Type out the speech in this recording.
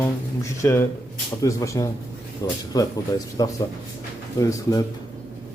Musicie, a tu jest właśnie, zobaczcie, chleb, tutaj jest sprzedawca, to jest chleb.